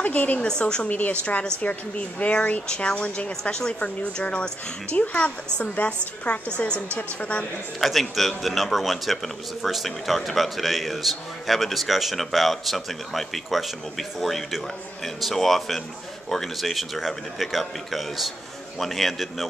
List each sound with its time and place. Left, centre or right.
0.0 s a woman's voice: left
0.5 s a woman's voice: centre
0.8 s a woman's voice: left
7.8 s speech: centre